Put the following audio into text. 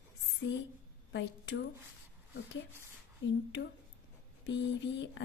C by 2, okay, into PVI.